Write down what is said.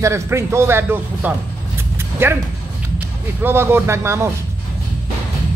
Sprint overdose futam. Gyerünk! Itt lovagold meg már most!